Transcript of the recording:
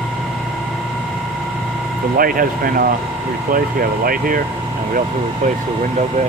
The light has been replaced. We have a light here, and we also replaced the window